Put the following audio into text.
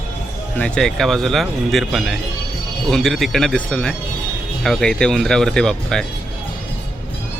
आणि याच्या एका बाजूला उंदीर पण आहे. उंदीर तिकडनं दिसलं नाही. हा बघा, इथे उंदरावरती बाप्पा आहे.